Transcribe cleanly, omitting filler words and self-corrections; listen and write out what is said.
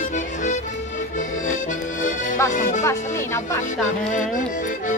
Basta, basta, Mina, basta.